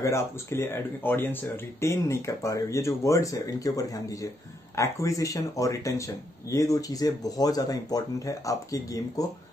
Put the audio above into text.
अगर आप उसके लिए ऑडियंस रिटेन नहीं कर पा रहे हो, ये जो वर्ड्स है इनके ऊपर ध्यान दीजिए, एक्विजिशन और रिटेंशन, ये दो चीज़ें बहुत ज़्यादा इंपॉर्टेंट है आपके गेम को।